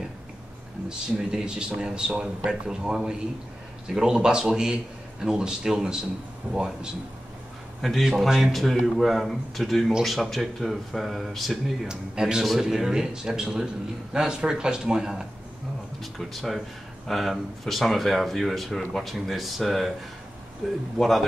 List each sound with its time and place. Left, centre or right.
0.8 s speech: centre
7.8 s speech: centre
11.9 s speech: centre
16.0 s speech: centre